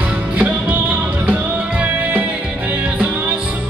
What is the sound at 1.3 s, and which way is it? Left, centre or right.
Music, right.